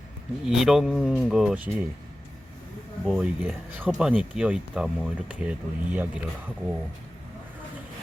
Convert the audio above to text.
이런 것이 뭐 이게 서반이 끼어 있다 뭐 이렇게도 이야기를 하고.